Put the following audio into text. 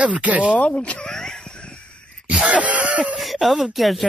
في الكاش. في الكاش.